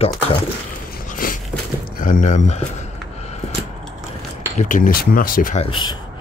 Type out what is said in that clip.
Doctor, and lived in this massive house.